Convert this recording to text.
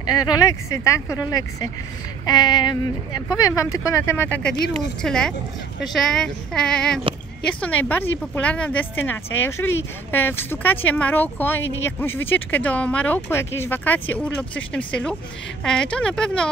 Rolexy, tak? Rolexy. Powiem Wam tylko na temat Agadiru tyle, że jest to najbardziej popularna destynacja. Jeżeli wstukacie Maroko i jakąś wycieczkę do Maroko, jakieś wakacje, urlop, coś w tym stylu, to na pewno